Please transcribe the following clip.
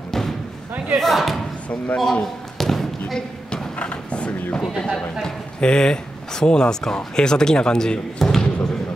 そんなにすぐ友好的じゃないんだ。へえ、そうなんすか。閉鎖的な感じ。閉鎖的な。